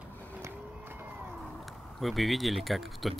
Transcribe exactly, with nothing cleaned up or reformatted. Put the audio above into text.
Вы бы видели, как в тот